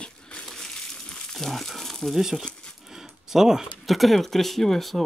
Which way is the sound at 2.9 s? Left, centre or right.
Centre.